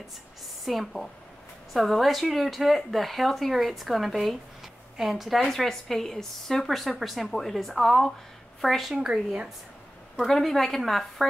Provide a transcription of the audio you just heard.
Simple. So the less you do to it, the healthier it's going to be. And today's recipe is super, super simple. It is all fresh ingredients. We're going to be making my